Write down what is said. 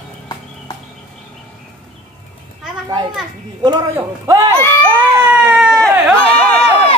Ayo Mas, ayo Mas. Oh, loro yo. Hei! Hei!